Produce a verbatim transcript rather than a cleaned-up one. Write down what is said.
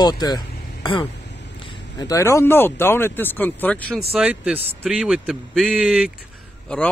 And I don't know, down at this construction site, this tree with the big